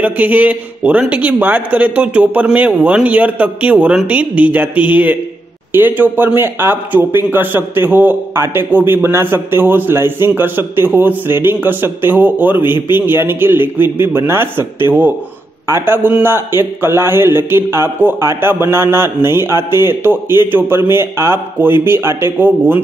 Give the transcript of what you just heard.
रखे हैं। वारंटी की बात करें तो चॉपर में 1 ईयर तक की वारंटी दी जाती है। ये चॉपर में आप चॉपिंग कर सकते हो, आटे को भी बना सकते हो, स्लाइसिंग कर सकते हो, श्रेडिंग कर सकते हो और व्हिपिंग यानी कि लिक्विड भी बना सकते हो। आटा गूंदना एक कला है, लेकिन आपको आटा बनाना नहीं आते तो ये चॉपर में आप कोई भी आटे को गूंद।